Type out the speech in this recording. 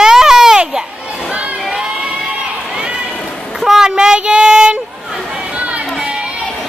Meg! Come on, Megan!